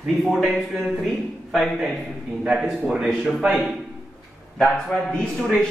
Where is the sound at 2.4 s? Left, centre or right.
Centre.